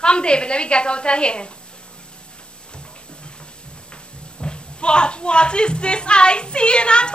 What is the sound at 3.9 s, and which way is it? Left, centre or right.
Speech, left.